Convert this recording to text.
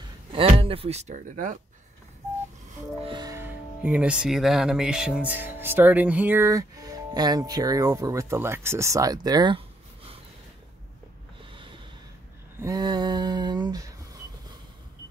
And if we start it up, you're going to see the animations start in here and carry over with the Lexus side there. And